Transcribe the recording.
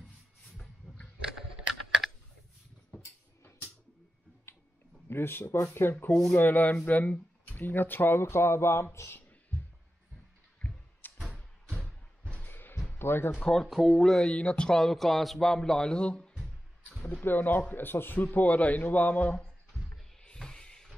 Hvis jeg godt kan cola eller en anden 31 grader varmt. Drikker kold cola i 31 graders varm lejlighed. Og det bliver jo nok, altså sydpå er der endnu varmere.